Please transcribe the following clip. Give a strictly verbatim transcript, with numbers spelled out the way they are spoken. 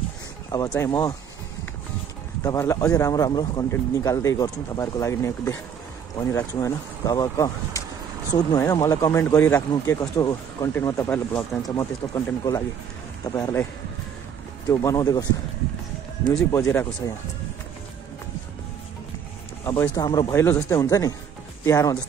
अब चाहिँ म तपाईँहरूलाई अझै राम्रो राम्रो कन्टेन्ट निकाल्दै गर्छु, तपाईँहरूको लागि नै भनिरहेको छु होइन। अब क सोध्नु होइन, मलाई कमेन्ट गरिराख्नु के कस्तो कन्टेन्टमा तपाईँहरूलाई भ्लग चाहिन्छ, म त्यस्तो कन्टेन्टको लागि तपाईँहरूलाई त्यो बनाउँदै गर्छु। म्युजिक बजिरहेको छ यहाँ। अब यस्तो हाम्रो भैलो जस्तै हुन्छ नि तिहारमा जस्तो।